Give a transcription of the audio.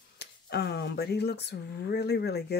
But he looks really, really good.